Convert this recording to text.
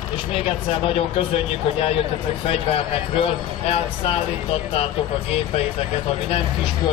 És még egyszer nagyon köszönjük, hogy eljöttetek Fegyvernekről, elszállítottátok a gépeiteket, ami nem kis.